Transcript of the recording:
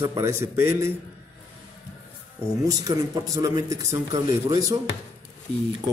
Para SPL o música, no importa, solamente que sea un cable grueso y